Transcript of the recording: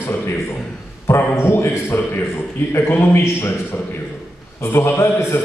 Експертизу, правову експертизу і економічну експертизу. Здогадайтеся.